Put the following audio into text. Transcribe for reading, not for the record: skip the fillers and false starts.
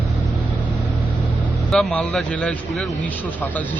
মালদা জেলা স্কুলের 1987।